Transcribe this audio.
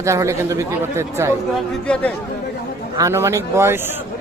হাজার হলে কিন্তু বিক্রি করতে চাই। আনুমানিক বয়স।